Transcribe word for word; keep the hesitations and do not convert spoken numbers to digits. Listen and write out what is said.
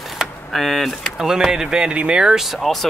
And illuminated vanity mirrors also.